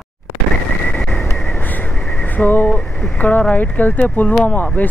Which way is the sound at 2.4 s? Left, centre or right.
Left.